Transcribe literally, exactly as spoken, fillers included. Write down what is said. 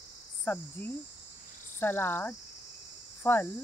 सब्जी, सलाद, फल।